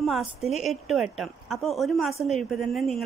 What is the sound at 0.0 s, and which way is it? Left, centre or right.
A woman's voice, centre.